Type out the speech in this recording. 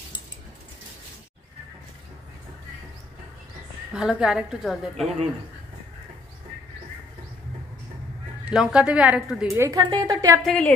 ভালো করে আরেকটু জল দে। লঙ্কা দিবি, আরেকটু দিবি। এইখান থেকে তো ট্যাপ থেকে।